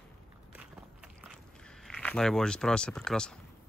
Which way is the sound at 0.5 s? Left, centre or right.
Centre.